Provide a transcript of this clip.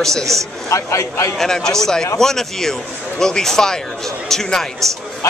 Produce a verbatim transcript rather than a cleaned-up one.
I, I, I, And I'm just like, one of you will be fired tonight.